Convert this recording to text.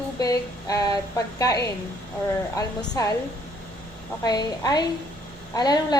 Tubig at pagkain or almusal, okay, ay lalong